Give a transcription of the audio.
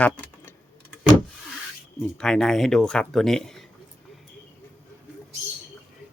ครับ นี่ภายในให้ดูครับตัวนี้